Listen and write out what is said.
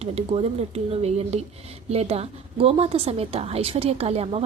గోధుమ రొట్టెలను వేయండి. లేదా గోమాత సమేత ఐశ్వర్యకాళి అమ్మవారి.